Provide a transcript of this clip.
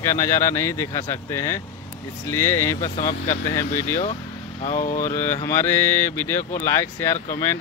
का नज़ारा नहीं दिखा सकते हैं, इसलिए यहीं पर समाप्त करते हैं वीडियो। और हमारे वीडियो को like, share, comment.